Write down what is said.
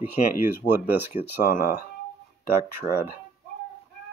You can't use wood biscuits on a deck tread.